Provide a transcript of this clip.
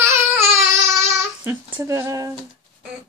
Ta-da!